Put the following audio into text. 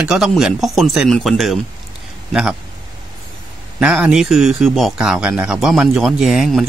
ก็ต้องเหมือนเพราะคนเซ็นมันคนเดิม นะครับ นะอันนี้คือบอกกล่าวกันนะครับ ว่ามันย้อนแย้งมัน